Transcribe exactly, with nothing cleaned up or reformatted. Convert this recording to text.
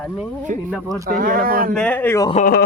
అన్నీ నిన్న పోతే ఇవాళ పోతే ఇగో.